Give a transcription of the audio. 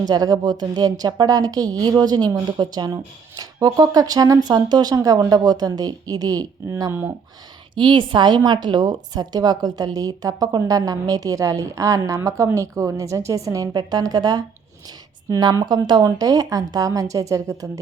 జరగబోతుంది అని చెప్పడానికి ఈరోజు నీ ముందుకొచ్చాను. ఒక్కొక్క క్షణం సంతోషంగా ఉండబోతుంది, ఇది నమ్ము. ఈ సాయి మాటలు సత్యవాకులు తల్లి, తప్పకుండా నమ్మే తీరాలి. ఆ నమ్మకం నీకు నిజం చేసి నేను పెట్టాను కదా. నమ్మకంతో ఉంటే అంతా మంచిగా జరుగుతుంది.